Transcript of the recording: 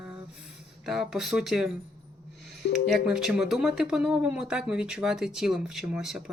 Та, по суті, як ми вчимо думати по-новому, так ми відчувати тілом вчимося.